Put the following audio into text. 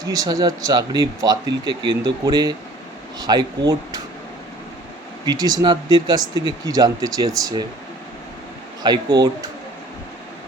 30,000 চাকরি বাতিলকে কেন্দ্র করে হাইকোর্ট পিটিশনারদের কাছ থেকে কি জানতে চেয়েছে? High court.